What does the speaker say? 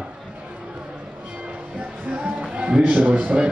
Više Vojstrek.